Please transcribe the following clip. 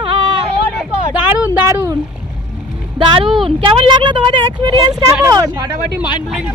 দারুণ দারুণ দারুণ। কেমন লাগলো তোমাদের এক্সপিরিয়েন্স কেমন? ফাটাফাটি, মাইন্ড।